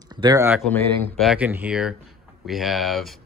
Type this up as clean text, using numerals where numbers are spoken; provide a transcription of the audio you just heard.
They're acclimating. Back in here, we have